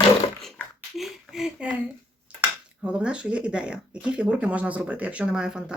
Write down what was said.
Головне, що є ідея, які фігурки можна зробити, якщо немає фантазії.